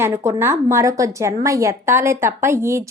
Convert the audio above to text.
అనుకున్నా మరొక జన్మ ఎత్తాలే తప్ప ఈ